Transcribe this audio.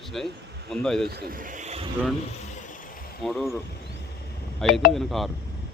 వచ్చినాయి, ముందు 5 వచ్చినాయి. చూడండి, 3 5 వెనక 6.